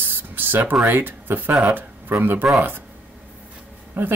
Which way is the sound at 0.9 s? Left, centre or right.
Right.